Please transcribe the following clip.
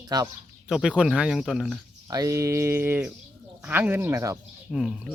ครับ เจ้าไปค้นหาหยังตอนนั้นนะ ไอหาเงินนะครับ อืม